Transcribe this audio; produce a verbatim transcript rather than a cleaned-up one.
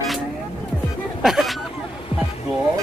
Hotdog.